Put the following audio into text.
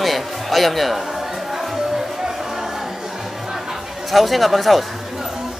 Ya, ayamnya. Sausnya nggak pakai saus?